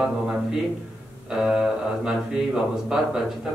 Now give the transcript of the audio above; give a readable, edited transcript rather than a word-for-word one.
و منفی، از منفی و مثبت به چی؟